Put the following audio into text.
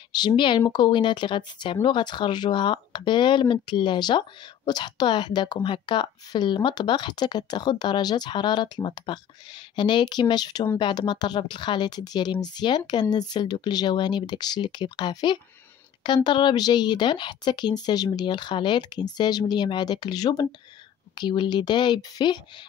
جميع المكونات اللي غتستعملوا غتخرجوها قبل من الثلاجة وتحطوها حداكم هكا في المطبخ حتى كتاخذ درجه حرارة المطبخ. هنايا كما شفتوا من بعد ما طربت الخليط ديالي مزيان كنزل دوك الجوانب داكشي اللي كيبقى فيه، كنطرب جيدا حتى كينسجم ليا الخليط، كينسجم ليا مع داك الجبن وكيولي دايب فيه.